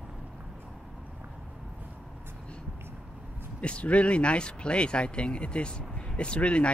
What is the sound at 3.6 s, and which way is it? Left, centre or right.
Speech, left.